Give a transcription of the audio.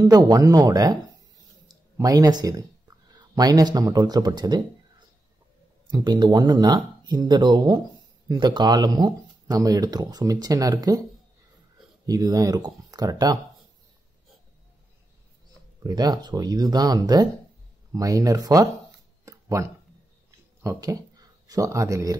இந்த ஒன்னோட மைனஸ் எது? மைனஸ் நம்ம 12th படித்தது. இப்போ இந்த ஒன்றுனா இந்த ரோவும் இந்த காலமும் நம்ம எடுத்துருவோம். ஸோ மிச்சம் என்ன இருக்குது? இதுதான் இருக்கும். கரெக்டாக புரியுதா? ஸோ இதுதான் அந்த minor for 1. Okay, so அதை எழுதியிருக்கு.